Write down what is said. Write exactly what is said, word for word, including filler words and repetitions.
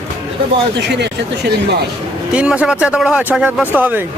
এটা বয়স তিন মাস। তিন মাসের বাচ্চা এত বড় হয়? ছয় সাত মাস তো হবে।